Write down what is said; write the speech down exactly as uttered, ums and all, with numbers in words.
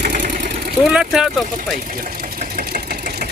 તું નથી આવતો, કપાઈ ગયો.